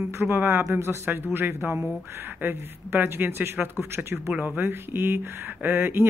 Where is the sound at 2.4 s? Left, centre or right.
Right.